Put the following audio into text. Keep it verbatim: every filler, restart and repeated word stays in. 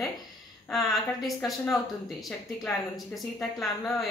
అక్కడ డిస్కషన్ అవుతుంది శక్తి క్లాన్ గురించి. ఇక సీత క్లాన్లో.